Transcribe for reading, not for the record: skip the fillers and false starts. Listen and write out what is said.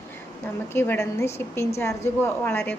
നമുക്കിവിടെ നിന്ന് shipping charge വളരെ.